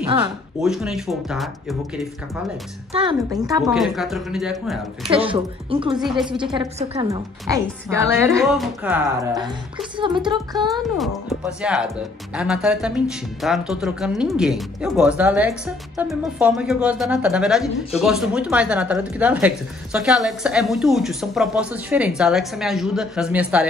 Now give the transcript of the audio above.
Ah. Hoje, quando a gente voltar, eu vou querer ficar com a Alexa. Tá, meu bem, tá bom. Vou querer ficar trocando ideia com ela, fechou? Fechou. Inclusive, esse vídeo aqui era pro seu canal. É isso, galera. De novo, cara. Por que vocês estão me trocando? Rapaziada, a Natália tá mentindo, tá? Não tô trocando ninguém. Eu gosto da Alexa da mesma forma que eu gosto da Natália. Na verdade, eu gosto muito mais da Natália do que da Alexa. Só que a Alexa é muito útil, são propostas diferentes. A Alexa me ajuda nas minhas tarefas.